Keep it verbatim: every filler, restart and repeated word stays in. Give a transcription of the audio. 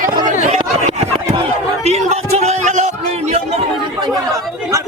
তিন বছর হয়ে গেল আপনি নিয়ম। আর।